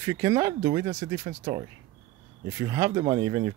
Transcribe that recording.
If you cannot do it, that's a different story. If you have the money, even you